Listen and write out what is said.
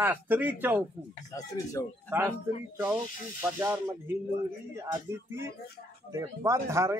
शास्त्री चौक। शास्त्री चौक। शास्त्री चौक बाजार मझी नू रई, अदी ती डेब्बा धारे।